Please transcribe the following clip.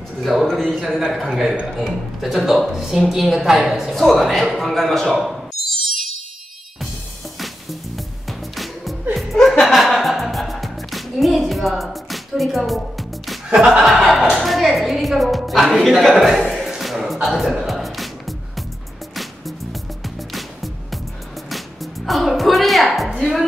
ちょっとじゃあオードリー社でなんか考えるから。うん。じゃあちょっとシンキングタイムします。そうだね。ちょっと考えましょう。イメージは鳥かご。間違えた、ゆりかご。あ、ゆりかごね。赤ちゃんだから。あ、これや。自分。